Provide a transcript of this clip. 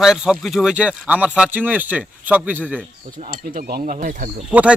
সব কিছু হয়েছে, আমার সার্চিংও এসছে, সব কিছু হয়েছে। বলছেন আপনি তো গঙ্গা হয়ে থাকবেন। কোথায়?